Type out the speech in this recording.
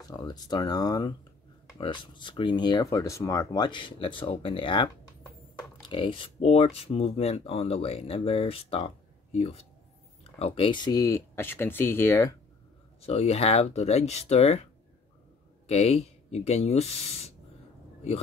So let's turn on our screen here for the smartwatch. Let's open the app. Okay, sports movement on the way, never stop youth. Okay, see, as you can see here, so you have to register. Okay, you can